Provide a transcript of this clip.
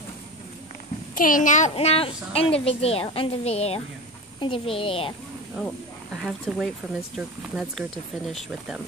Okay, now end the video. End the video. End the video. Oh, I have to wait for Mr. Metzger to finish with them.